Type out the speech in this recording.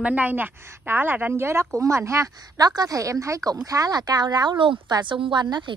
Bên đây nè, đó là ranh giới đất của mình ha. Đất thì em thấy cũng khá là cao ráo luôn, và xung quanh thì.